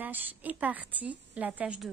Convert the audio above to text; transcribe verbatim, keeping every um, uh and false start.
Tache est partie, la tache de